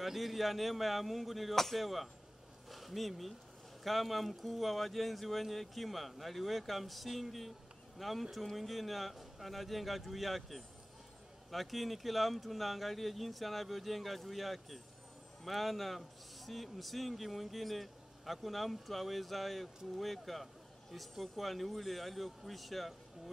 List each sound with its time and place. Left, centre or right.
0.0 s speech: centre
1.5 s speech: centre
1.8 s speech: centre